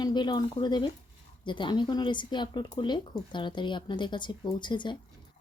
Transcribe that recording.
Bell on করে দেবেন, যাতে আমি কোনো রেসিপি আপলোড করলে খুব তাড়াতাড়ি আপনাদের কাছে পৌঁছে যায়।